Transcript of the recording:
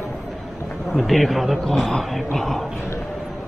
मैं देख रहा था कहाँ है कहाँ।